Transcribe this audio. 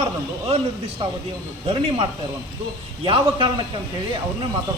ಅನಿರ್ದಿಷ್ಟಾವಧಿಯ ಒಂದು ಧರಣಿ ಮಾಡ್ತಾ ಇರುವಂಥದ್ದು ಯಾವ ಕಾರಣಕ್ಕೆ ಅಂತ ಹೇಳಿ ಅವ್ರನ್ನೇ ಮಾತಾಡ್ತಾರೆ.